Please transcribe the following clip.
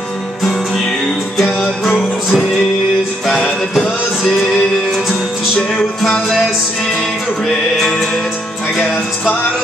You've got roses by the dozens to share with my last cigarette. I got this bottle.